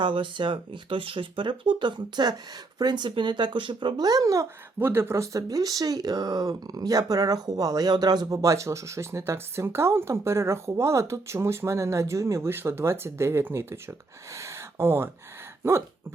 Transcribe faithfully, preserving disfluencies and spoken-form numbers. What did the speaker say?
І хтось щось переплутав. Ну, це, в принципі, не так уж і проблемно, буде просто більший. Е, Я перерахувала, я одразу побачила, що щось не так з цим каунтом, перерахувала, тут чомусь в мене на дюймі вийшло двадцять дев'ять ниточок. О. Ну,